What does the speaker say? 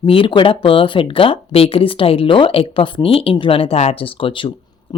మీరు కూడా పర్ఫెక్ట్గా బేకరీ స్టైల్లో ఎగ్ పఫ్ని ఇంట్లోనే తయారు చేసుకోవచ్చు.